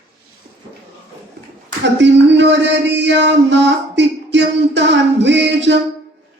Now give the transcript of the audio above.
അതിന്നൊരരിയാം നാസ്തിക്യം താൻ ദ്വേഷം.